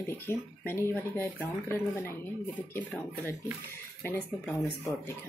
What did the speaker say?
देखिए मैंने ये वाली गाय ब्राउन कलर में बनाई है। ये देखिए ब्राउन कलर की, मैंने इसमें ब्राउन स्पॉट देखा।